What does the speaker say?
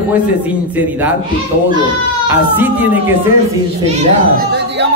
Fuese sinceridad y todo. Así tiene que ser, sinceridad.